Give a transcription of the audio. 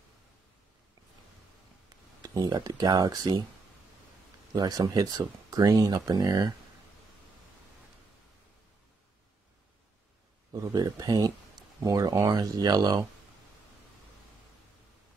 Then you got the galaxy. Like some hits of green up in there. A little bit of pink, more orange, yellow.